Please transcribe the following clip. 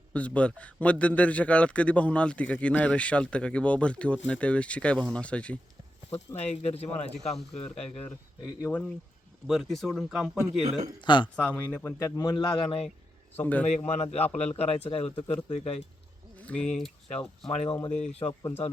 बर, मध्यंतरीच्या काळात कधी भावना आलती का की नैराश्य आलतं का की बाबा भरती होत नाही, त्यावेळेसची काय भावना असायची? होत नाही, घरची म्हणायची काम कर, काय कर. इवन भरती सोडून काम पण केलं 6 महिने, पण त्यात मन लागा नाही. स्वप्न एक मनात आपल्याला करायचं काय होतं, करतोय काय. मी त्या माळेगावमध्ये शॉप पण चालू.